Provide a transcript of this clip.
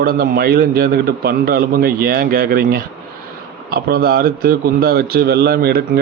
அந்த மயிலும் சேர்ந்துக்கிட்டு பண்ணுற அலும்புங்க ஏன் கேட்குறீங்க. அப்புறம் அதை அறுத்து குந்தா வச்சு வெள்ளாமை எடுக்குங்க.